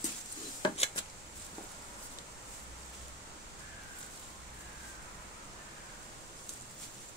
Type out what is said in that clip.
(no speech)